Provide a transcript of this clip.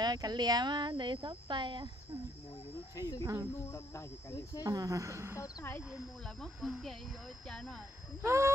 Cả lia mà để sắp bay à. Tao thái gì mua lại mất của kì rồi cha nó.